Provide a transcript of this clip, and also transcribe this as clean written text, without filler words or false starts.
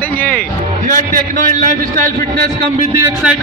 Here techno and lifestyle fitness come with the excitement.